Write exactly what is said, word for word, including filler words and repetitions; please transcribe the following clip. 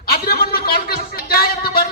അതിനു മുൻപ് കോൺഗ്രസ് പഞ്ചായത്ത്.